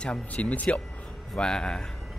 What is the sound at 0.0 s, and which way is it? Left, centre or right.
Speech, left.